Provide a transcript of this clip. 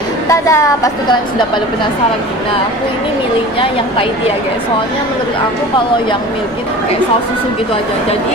Tada, pasti kalian sudah pada penasaran nih. Nah, aku ini milihnya yang Thai tea ya guys. Soalnya menurut aku kalau yang milk itu kayak saus susu gitu aja. Jadi